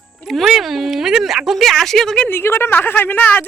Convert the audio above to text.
মুই যে এখন কি আসি, এখন কি নিকি কটা মাখা খাইবে না আজ।